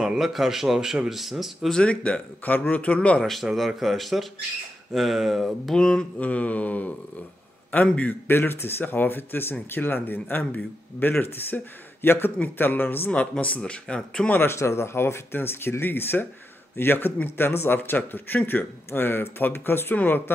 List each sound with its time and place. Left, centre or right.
0.0 s speech: centre
1.7 s speech: centre
3.2 s speech: centre
5.8 s speech: centre
6.2 s speech: left
13.1 s speech: centre
14.3 s speech: left